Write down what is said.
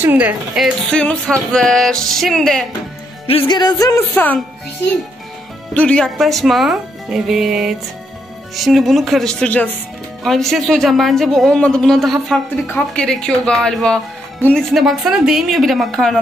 Şimdi evet, suyumuz hazır. Şimdi Rüzgar, hazır mısın? Hayır. Dur, yaklaşma. Evet. Şimdi bunu karıştıracağız. Ay, bir şey söyleyeceğim. Bence bu olmadı. Buna daha farklı bir kap gerekiyor galiba. Bunun içine baksana, değmiyor bile makarna.